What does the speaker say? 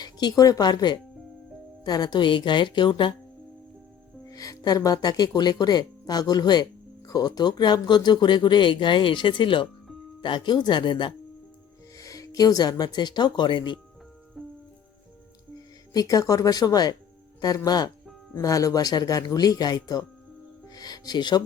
কি করে পারবে? তারা তো এই গায়ের কেউ না। তার মা তাকে কোলে করে পাগল হয়ে কত গ্রামগঞ্জ ঘুরে ঘুরে এই গায়ে এসেছিল তা কেউ জানে না, কেউ জানবার চেষ্টাও করেনি। ভিক্ষা করবার সময় তার মা ভালোবাসার গানগুলি গাইত। সেসব।